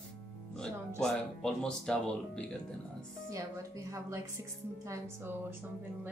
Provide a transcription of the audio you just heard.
Like almost double bigger than us. Yeah, but we have like 16 times or something.